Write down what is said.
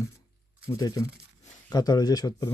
Вот этим, который здесь вот под.